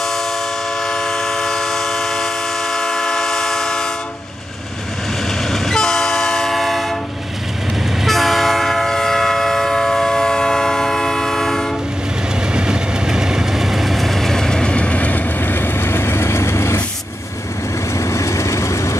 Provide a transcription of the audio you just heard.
(no speech)